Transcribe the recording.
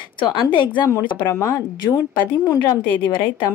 So அந்த exam முடிச்ச அப்புறமா ஜூன் 13ஆம் தேதி வரை.